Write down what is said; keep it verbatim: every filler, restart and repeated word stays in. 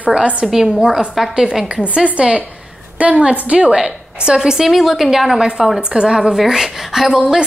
For us to be more effective and consistent, then let's do it. So if you see me looking down at my phone, it's 'cause I have a very, I have a list.